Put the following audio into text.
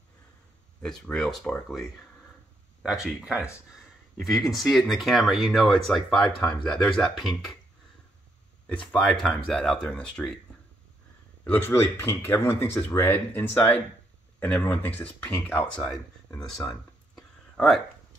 It's real sparkly. Actually, you kind of, if you can see it in the camera, you know it's like 5 times that. There's that pink. It's 5 times that out there in the street. It looks really pink. Everyone thinks it's red inside, and everyone thinks it's pink outside in the sun. All right.